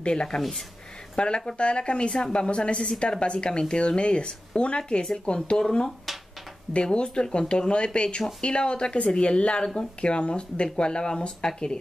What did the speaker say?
De la camisa. Para la cortada de la camisa vamos a necesitar básicamente dos medidas. Una que es el contorno de busto, el contorno de pecho, y la otra que sería el largo del cual la vamos a querer.